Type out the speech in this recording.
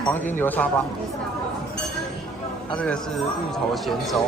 黄金流沙包，它这个是芋头咸粥。